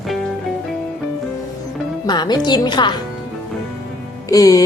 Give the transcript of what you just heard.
หมาไม่กินค่ะ เอ๋